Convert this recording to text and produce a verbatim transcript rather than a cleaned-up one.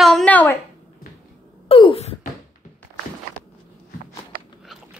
Don't know it. Oof.